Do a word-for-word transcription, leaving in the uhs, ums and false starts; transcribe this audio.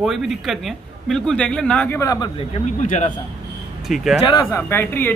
कोई भी दिक्कत नहीं है, बिल्कुल देख ले, ना के बराबर ब्रेक है, बिल्कुल जरा सा, ठीक है, जरा सा। बैटरी।